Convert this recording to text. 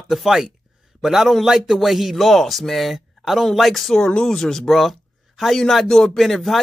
The fight. But I don't like the way he lost, man. I don't like sore losers, bruh. How you not do a better? How